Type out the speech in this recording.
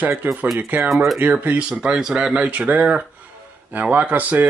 Protector for your camera, earpiece, and things of that nature there. And like I said,